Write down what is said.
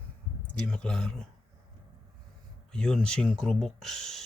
Di maklaro. Ayun, Synchro Box.